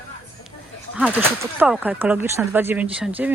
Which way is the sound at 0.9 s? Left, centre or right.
Centre.